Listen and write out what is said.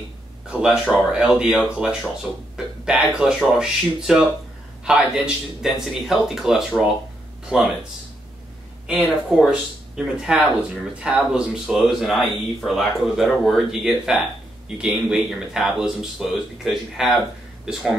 Cholesterol or LDL cholesterol. So bad cholesterol shoots up, high density healthy cholesterol plummets. And of course, your metabolism. Your metabolism slows, and i.e., for lack of a better word, you get fat. You gain weight, your metabolism slows because you have this hormone.